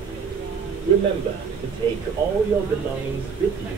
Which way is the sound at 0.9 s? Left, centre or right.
Right.